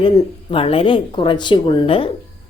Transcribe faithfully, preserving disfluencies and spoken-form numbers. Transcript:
വളരെ കുറച്ചുകൊണ്ട്.